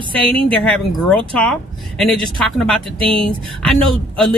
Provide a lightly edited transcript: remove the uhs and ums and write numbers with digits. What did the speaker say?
Conversating, they're having girl talk, and they're just talking about the things. I know.